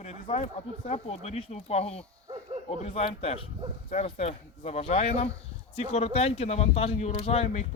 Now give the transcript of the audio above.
Прирізаємо, а тут все по однорічному пагону обрізаємо теж. Це все заважає нам. Ці коротенькі навантажені урожаї, ми їх.